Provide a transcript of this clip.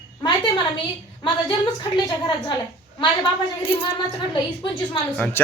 माहिती आहे मला, मी माझा जन्मच खटल्याच्या घरात झालाय. माझ्या बापाच्या घरी मरणाचं खटलं 20-25 माणूस आहे. आणि.